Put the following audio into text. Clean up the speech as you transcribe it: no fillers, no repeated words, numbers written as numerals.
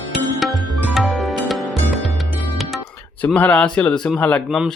சிம்ம ராசி அல்லது சிம்ம லக்னம்.